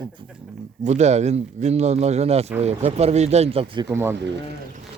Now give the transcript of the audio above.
буде, він нажене своє. Це перший день так всі командують.